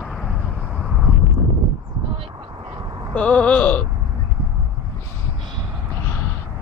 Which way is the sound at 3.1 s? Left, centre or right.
Centre.